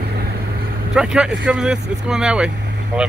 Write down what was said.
Try, it's coming this. It's going that way.